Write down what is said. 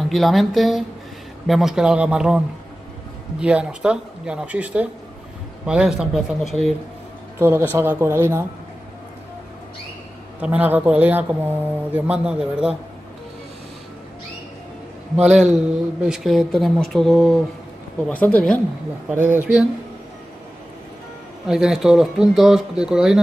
Tranquilamente. Vemos que el alga marrón ya no está, ya no existe, ¿vale? Está empezando a salir todo lo que es alga coralina. También alga coralina como Dios manda, de verdad. ¿Vale? Veis que tenemos todo pues bastante bien, las paredes bien. Ahí tenéis todos los puntos de coralina.